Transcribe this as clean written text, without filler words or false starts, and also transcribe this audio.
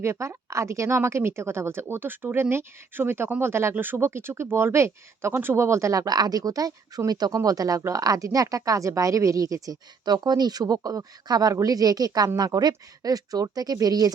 ব্যাপার, আদি কেন আমাকে মিথ্যে কথা বলছে? ও তো স্টোরে নেই। সুমিত তখন বলতে লাগলো, শুভ কিছু কি বলবে? তখন শুভ বলতে লাগলো, আদি কোথায়? সুমিত তখন বলতে লাগলো, আদি না একটা কাজে বাইরে বেরিয়ে গেছে। তখনই শুভ খাবারগুলি রেখে কান্না করে স্টোর থেকে বেরিয়ে।